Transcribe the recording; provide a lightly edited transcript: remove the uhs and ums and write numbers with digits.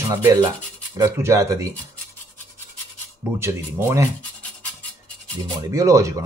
Una bella grattugiata di buccia di limone, limone biologico.